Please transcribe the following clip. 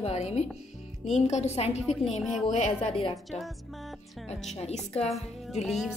बारे में। नीम का जो साइंटिफिक नेम है वो है एज़ाडिराक्टा। अच्छा, इसका जो लीव्स